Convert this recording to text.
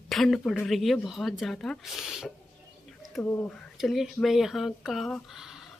ठंड पड़ रही है बहुत ज़्यादा। तो चलिए मैं यहाँ का।